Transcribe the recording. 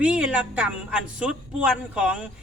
วีรกรรมอันสุดป่วนของ